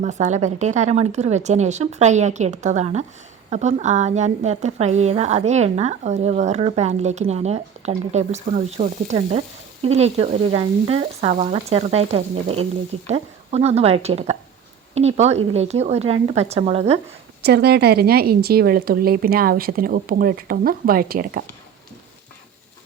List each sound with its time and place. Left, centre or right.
0.0 s a woman's voice: right
17.4 s a woman's voice: right